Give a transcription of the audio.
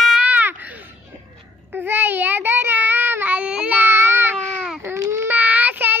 സയ്യിദുനാ അല്ലാഹുമ്മ.